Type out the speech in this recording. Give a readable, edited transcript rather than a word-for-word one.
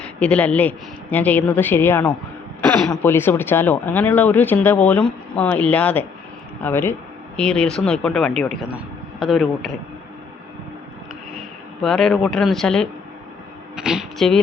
ഇതിലല്ലേ, ഞാൻ ചെയ്യുന്നത് ശരിയാണോ, പോലീസ് പിടിച്ചാലോ, അങ്ങനെയുള്ള ഒരു ചിന്ത പോലും ഇല്ലാതെ അവർ ഈ റീൽസ് നോക്കിക്കൊണ്ട് വണ്ടി ഓടിക്കുന്നു. അതൊരു കൂട്ടർ. വേറെ ഒരു കൂട്ടരെന്ന് വെച്ചാൽ ചെവിയിൽ.